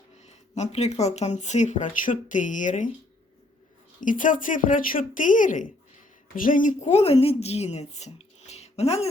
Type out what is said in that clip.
Наприклад, там цифра 4. І ця цифра 4 вже ніколи не дінеться. Вона не